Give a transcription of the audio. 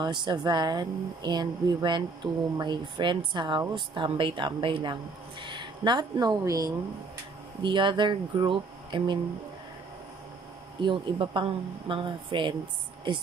Sa van and we went to my friend's house, tambay-tambay lang. Not knowing the other group, I mean, yung iba pang mga friends is